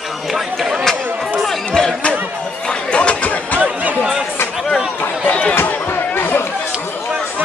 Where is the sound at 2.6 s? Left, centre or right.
Left.